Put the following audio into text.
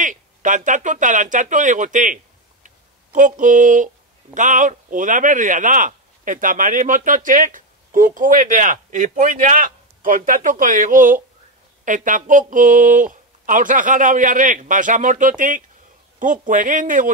Kantatu eta dantzatu digute. Kuku, gaur udaberria da, eta Mari Mototxek kukuenea ipuina kontatuko digu. Eta kuku, haur saharabiarrek basamortutik kuku egin digute.